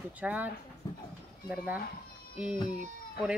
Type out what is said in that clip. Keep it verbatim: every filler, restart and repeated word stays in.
Escuchar, ¿verdad? Y por